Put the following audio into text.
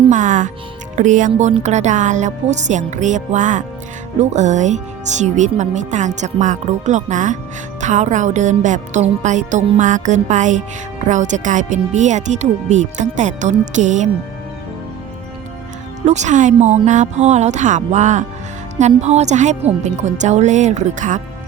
มาเรียงบนกระดานแล้วพูดเสียงเรียบว่า ลูกเอ๋ย ชีวิตมันไม่ต่างจากหมากรุกหรอกนะ ถ้าเราเดินแบบตรงไปตรงมาเกินไป เราจะกลายเป็นเบี้ยที่ถูกบีบตั้งแต่ต้นเกม ลูกชายมองหน้าพ่อแล้วถามว่า งั้นพ่อจะให้ผมเป็นคนเจ้าเล่ห์หรือครับ?